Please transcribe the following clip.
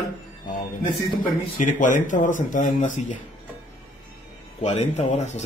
Ah, bueno. Necesito un permiso. Tiene 40 horas sentada en una silla. 40 horas, o sea.